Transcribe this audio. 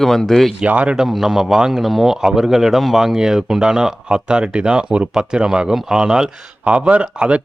வந்து யாரிடம் நம்ம வாங்கினோமோ அவர்களிடம் வாங்கியதுக்குண்டான அத்தாரிட்டி தான் ஒரு பத்திரமாகும். ஆனால் அவர் அதை